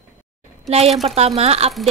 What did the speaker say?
Nah, yang pertama, update.